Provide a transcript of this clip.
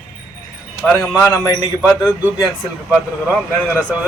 பாருங்கம்மா, நம்ம இன்னைக்கு பார்த்தது தூபியான் சில்க் பார்த்துருக்குறோம். வேணுங்கிற.